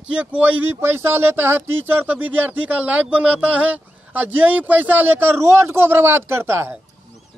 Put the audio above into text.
कि कोई भी पैसा लेता है टीचर तो विद्यार्थी का लाइफ बनाता है, और ये ही पैसा लेकर रोड को बर्बाद करता है।